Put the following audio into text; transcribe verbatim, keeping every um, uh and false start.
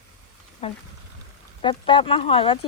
แป๊บๆมาหอดวันที่